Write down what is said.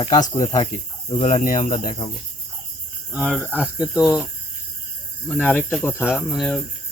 কাজ করে থাকি, ওগুলা নিয়ে আমরা দেখাবো। আর আজকে তো মানে আরেকটা কথা, মানে।